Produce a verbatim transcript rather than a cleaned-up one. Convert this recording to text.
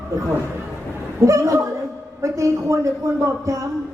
เดี๋ยวก่อนกูเพื่อนเลยไปตีคนเดี๋ยวคนบอกจำ